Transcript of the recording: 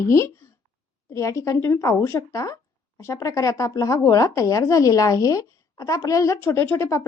तर या ठिकाणी तुम्ही पाहू शकता, अशा प्रकारे आता आपला हा गोळा तयार झालेला आहे. आता आपल्याला जर छोटे छोटे पापड